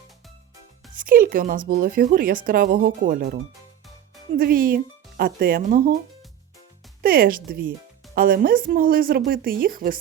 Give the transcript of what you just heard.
Скільки у нас було фігур яскравого кольору? Дві. А темного? Теж дві. Але ми змогли зробити їх.